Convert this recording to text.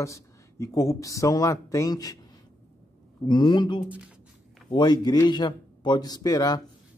E corrupção latente o mundo ou a igreja pode esperar.